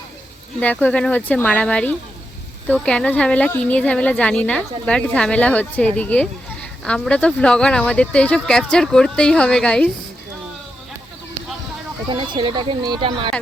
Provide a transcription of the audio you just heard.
দেখো এখানে হচ্ছে মারামারি। তো কেন ঝামেলা, কি নিয়ে ঝামেলা জানি না, বাট ঝামেলা হচ্ছে এদিকে। আমরা তো ভ্লগার, আমাদের তো এসব ক্যাপচার করতেই হবে গাইস। এখানে ছেলেটাকে মেয়েটা মার।